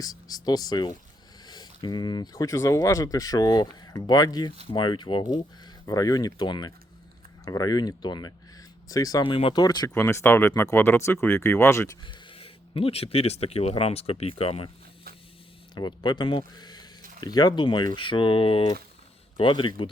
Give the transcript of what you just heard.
100 сил. Хочу зауважити, що багі мають вагу в районі тонни. В районі тонни. Цей самий моторчик вони ставлять на квадроцикл, який важить, ну, 400 кг з копійками. Вот, поэтому я думаю, що квадрик буде.